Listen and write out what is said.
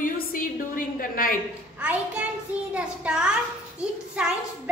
You see during the night? I can see the star. It shines.